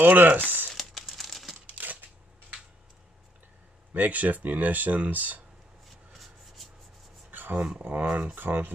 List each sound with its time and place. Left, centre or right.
0.0 s speech: right
0.7 s crumpling: centre
1.8 s a sound: right
3.9 s speech: right
5.9 s rub: centre
7.2 s a sound: right
7.8 s speech: right
8.4 s speech: right